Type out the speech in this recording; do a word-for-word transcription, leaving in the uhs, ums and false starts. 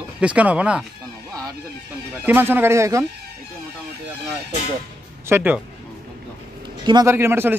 Discount হ'ব না? Discount হ'ব, অহাৰ পিছত ডিছকাউণ্ট কিবা এটা। কিমান চনৰ গাড়ী হয় এইখন? এইটো মোটামুটি আপোনাৰ চৈধ্য। চৈধ্য। চৈধ্য। কিমান হাজাৰ কিলোমিটাৰ চলিছে?